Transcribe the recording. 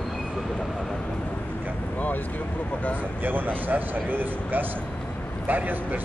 De la palabra pública. No, es que yo puro para acá. Santiago Nasar salió de su casa. Varias personas.